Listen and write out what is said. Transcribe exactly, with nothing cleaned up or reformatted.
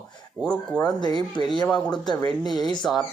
ஒரு குழந்தை பெரியவா கொடுத்த வெண்ணியை சாப்பிட்டு.